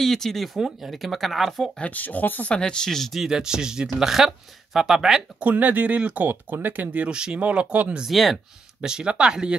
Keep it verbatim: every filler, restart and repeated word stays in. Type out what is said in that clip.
اي تليفون يعني كما كنعرفوا هادشي، خصوصا هادشي الجديد، هادشي الجديد الآخر، فطبعا كنا دايرين الكود، كنا كنديروا schéma ولا كود مزيان باش الا طاح ليا.